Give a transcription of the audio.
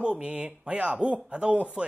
ဖို့မြင်မရဘူးအသုံးဆွဲ။